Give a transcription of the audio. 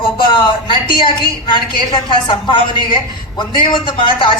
ಒಬ್ಬ ನಟಿಯಾಗಿ ನಾನು ಕೇಳಿದಂತಹ ಸಂಭಾವನೆಗೆ ಒಂದೇ ಒಂದು ಮಾತು.